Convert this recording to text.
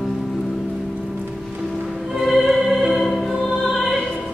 Midnight.